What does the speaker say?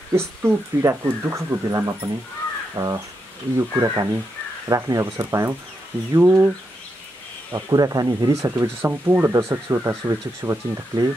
यस्तो पीडाको दुःखको बेलामा पनि यो कुराकानी राख्ने अवसर पायौँ। यो कुराकानी हेरिसकेपछि सम्पूर्ण दर्शक श्रोता शुभेच्छुक शुभचिन्तकले।